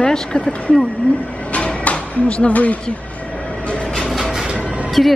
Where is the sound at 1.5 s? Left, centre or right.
Left.